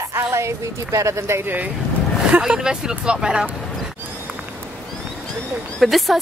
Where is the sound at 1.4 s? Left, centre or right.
Right.